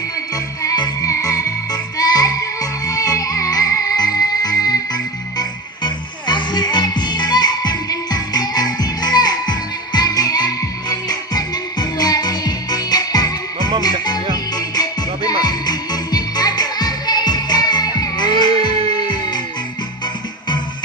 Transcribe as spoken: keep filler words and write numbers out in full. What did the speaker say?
Mamam dah, ya. Babi mah.